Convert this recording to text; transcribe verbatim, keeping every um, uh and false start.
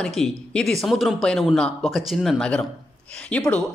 ఇది సముద్రం పైన ఉన్న ఒక చిన్న నగరం. ఇప్పుడు.